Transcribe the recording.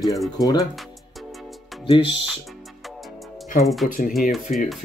Video recorder. This power button here for